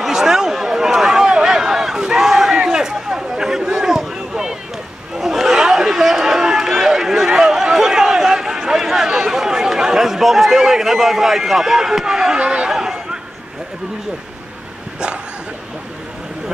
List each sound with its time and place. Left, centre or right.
0.0 s a sound: centre
5.1 s run: centre
8.6 s chatter: centre